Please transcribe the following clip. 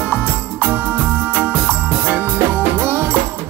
And no one.